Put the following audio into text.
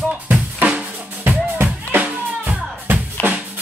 (no speech)